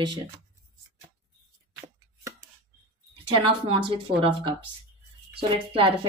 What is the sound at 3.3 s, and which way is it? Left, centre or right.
Speech, right.